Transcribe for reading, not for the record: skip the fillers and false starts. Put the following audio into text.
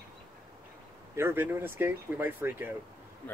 You ever been to an escape? We might freak out.